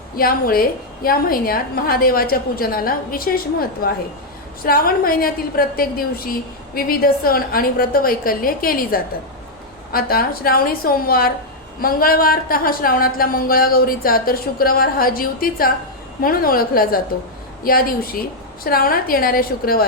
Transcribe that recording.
यामुळे या महिन्यात महादेवाच्या पूजनाला विशेष महत्त्व आहे. श्रावण महिन्यातील प्रत्येक दिवशी विविध सण आणि व्रतवैकल्ये केली जातात. आता श्रावणी सोमवार, मंगळवार तर हा श्रावणातला मंगळागौरीचा, तर शुक्रवार हा जिवतीचा म्हणून ओळखला जातो. या दिवशी श्रावणात येणाऱ्या शुक्रवारी.